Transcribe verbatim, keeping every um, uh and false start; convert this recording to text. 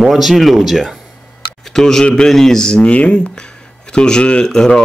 Młodzi ludzie, którzy byli z nim, którzy